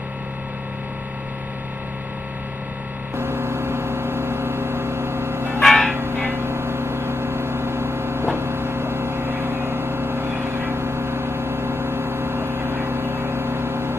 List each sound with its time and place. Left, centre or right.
3.2 s vehicle: right
5.6 s church bell: centre
5.9 s a sound: right